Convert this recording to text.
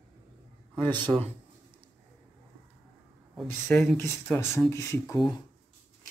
Olha só. Observem que situação que ficou.